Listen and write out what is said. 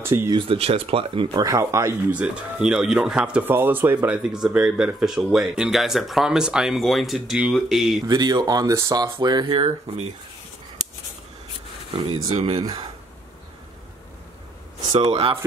To use the chest platen, or how I use it. You know, you don't have to follow this way, but I think it's a very beneficial way. And guys, I promise I am going to do a video on this software here. Let me zoom in. So after